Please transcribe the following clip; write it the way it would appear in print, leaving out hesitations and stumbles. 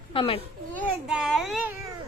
ಹಾಂ, ಮಾಡಿ.